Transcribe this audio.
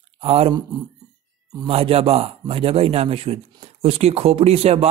और महजबा, महजबा ही नाम है शुद्ध, उसकी खोपड़ी से।